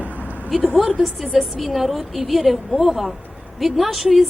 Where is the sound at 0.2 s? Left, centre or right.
Right.